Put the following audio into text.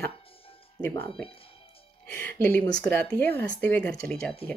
दिमाग में। लिली मुस्कुराती है और हंसते हुए घर चली जाती है।